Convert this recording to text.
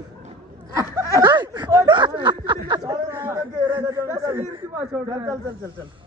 चल चल चल चल चल।